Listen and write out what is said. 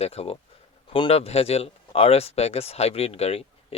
দেখাবো Honda Vezel RS package hybrid গাড়ি।